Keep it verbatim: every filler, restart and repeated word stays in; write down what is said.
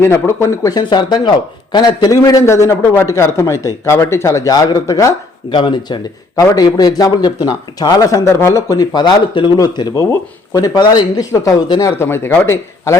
చదివినప్పుడు కొన్ని క్వశ్చన్స్ అర్థం కావు, కానీ అది తెలుగు మీడియం చదివినప్పుడు వాటికి అర్థమవుతాయి. కాబట్టి చాలా జాగ్రత్తగా గమనించండి. కాబట్టి ఇప్పుడు ఎగ్జాంపుల్ చెప్తున్నా, చాలా సందర్భాల్లో కొన్ని పదాలు తెలుగులో తెలియవు, కొన్ని పదాలు ఇంగ్లీష్లో చదివితేనే అర్థమవుతాయి. కాబట్టి అలా.